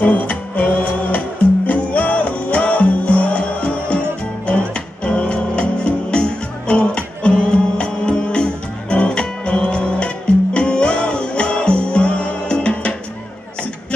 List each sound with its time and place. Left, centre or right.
0.0 s music: left
5.0 s music: left